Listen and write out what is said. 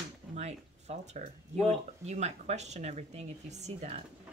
Might falter. You might question everything if you see that.